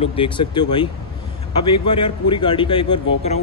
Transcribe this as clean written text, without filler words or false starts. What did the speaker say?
लोग देख सकते हो भाई। अब एक बार यार पूरी गाड़ी का एक बार वॉक अराउंड।